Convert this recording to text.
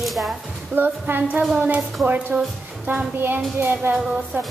Los pantalones cortos también lleva los.